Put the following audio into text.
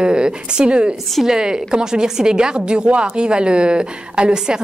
Si les gardes du roi arrivent à le cerner,